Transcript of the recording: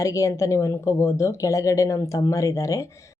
ಯಾರಿಗೆ ಅಂತ ನೀವು ಅನ್ಕೋಬೋದು. ಕೆಳಗಡೆ ನಮ್ಮ ತಮ್ಮರಿದ್ದಾರೆ.